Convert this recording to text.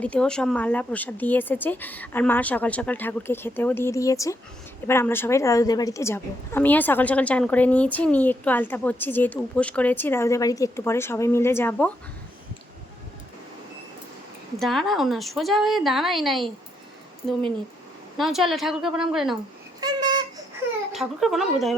বাড়িতেও সব মালা প্রসাদ দিয়ে এসেছে, আর মা সকাল সকাল ঠাকুরকে খেতেও দিয়ে দিয়েছে। এবার আমরা সবাই দাদুদের বাড়িতে যাব। আমিও সকাল সকাল চান করে নিয়েছি, নিয়ে একটু আলতা পরছি, যেহেতু উপোস করেছি। দাদুদের বাড়িতে একটু পরে সবাই মিলে যাব। দাঁড়াও না, সোজা হয়ে দাঁড়াই নাই 2 মিনিট। নাও চলো ঠাকুরকে প্রণাম করে নাও। ঠাকুরকে প্রণাম কোথায়?